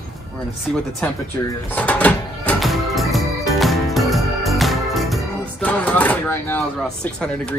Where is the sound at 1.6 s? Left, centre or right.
Centre.